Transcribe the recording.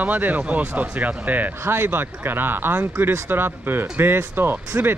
までのホースと違って、ハイバックからアンクルストラップ、ベースと全